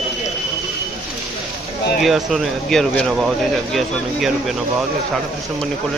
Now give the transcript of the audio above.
1111 રૂપિયાનો ભાવ છે. 1111 રૂપિયાનો ભાવ છે. 37 નંબરની ક્વોલિટી.